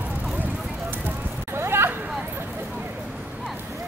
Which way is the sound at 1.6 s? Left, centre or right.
Right.